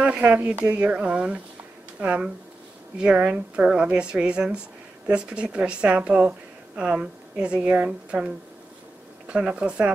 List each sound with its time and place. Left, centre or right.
0.0 s a woman's voice: centre
9.3 s a woman's voice: centre